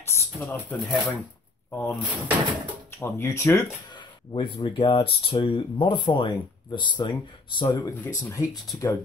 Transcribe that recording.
That I've been having on YouTube with regards to modifying this thing so that we can get some heat to go